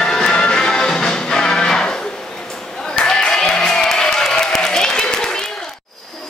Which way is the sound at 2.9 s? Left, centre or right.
Left.